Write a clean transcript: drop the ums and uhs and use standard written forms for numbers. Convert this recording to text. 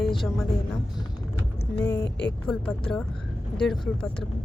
याच्यामध्ये ना मी एक फुलपात्र, 1.5 फुलपात्र.